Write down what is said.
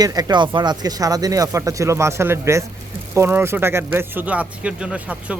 একটা অফার, আজকে সারাদিনই অফারটা ছিল। মার্শালের ড্রেস 1500 টাকার ড্রেস শুধু আজকের জন্য 700।